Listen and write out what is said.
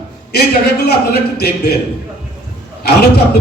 এই জায়গাগুলো আপনারা একটু দেখবেন। আমরা তো।